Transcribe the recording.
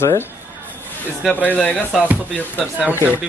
Sir इसका price आएगा 775, 775।